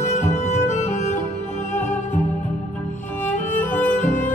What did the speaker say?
(no speech)